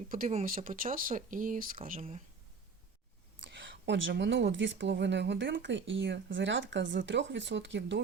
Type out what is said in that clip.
Подивимося по часу і скажемо. Отже, минуло 2,5 годинки, і зарядка з 3% до